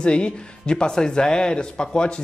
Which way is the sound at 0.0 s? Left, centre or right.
Centre.